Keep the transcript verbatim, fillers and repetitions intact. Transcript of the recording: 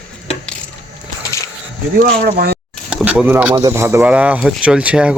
যদিও আমরা তো বন্ধুরা, আমাদের ভাত বাড়া চলছে এখন।